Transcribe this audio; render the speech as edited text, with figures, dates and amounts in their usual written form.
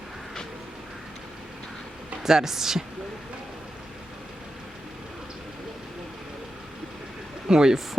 Зараз ще. Ой, фу.